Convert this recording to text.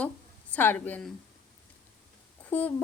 সারবেন। খুব।